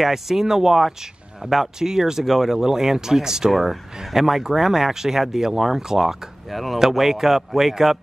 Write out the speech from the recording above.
I seen the watch about 2 years ago at a little antique store, and my grandma actually had the alarm clock. Yeah, I don't know. The wake up, wake up.